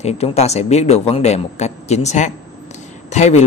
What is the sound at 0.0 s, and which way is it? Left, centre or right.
Speech, left.